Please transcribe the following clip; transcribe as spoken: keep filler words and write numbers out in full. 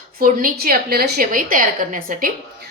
फोडणीची आपल्याला शेवई तयार करण्यासाठी.